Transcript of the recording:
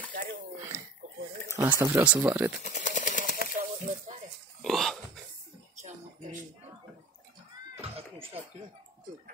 Asta vreau să vă arăt. Oh.